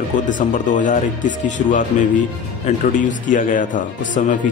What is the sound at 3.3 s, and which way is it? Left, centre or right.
Speech, left.